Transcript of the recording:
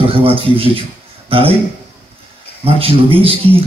Trochę łatwiej w życiu. Dalej. Marcin Rubiński,